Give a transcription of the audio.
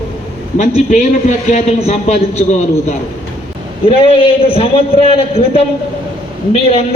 మంచి పేరు ప్రఖ్యాతులను సంపాదించుకోగలుగుతారు. 25 సంవత్సరాల క్రితం మీరందరూ.